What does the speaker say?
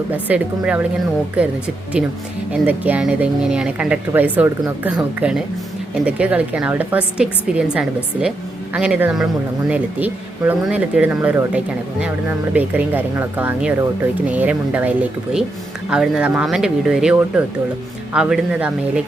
Bus എടുക്കുമ്പോഴവളിങ്ങനെ നോക്കുമായിരുന്നു ചുറ്റിനും, എന്തൊക്കെയാണ് ഇതെങ്ങനെയാണ്, കണ്ടക്ടർ പൈസ കൊടുക്കുന്നൊക്കെ നോക്കുകയാണ്, എന്തൊക്കെയോ കളിക്കുകയാണ്. അവളുടെ ഫസ്റ്റ് എക്സ്പീരിയൻസ് ആണ് ബസ്സിൽ. അങ്ങനെ ഇത് നമ്മൾ മുളങ്കുന്നേലെത്തി. മുളങ്കുന്നേലെത്തിയിട്ട് നമ്മളൊരു ഓട്ടോയ്ക്കാണ് പോകുന്നത്. അവിടെ നിന്ന് നമ്മൾ ബേക്കറിയും കാര്യങ്ങളൊക്കെ വാങ്ങി ഒരു ഓട്ടോയ്ക്ക് നേരെ മുണ്ടവയലിലേക്ക് പോയി. അവിടുന്ന് മാമന്റെ വീട് വരെ ഓട്ടോ എത്തുള്ളൂ. അവിടുന്ന് മേലേക്ക്.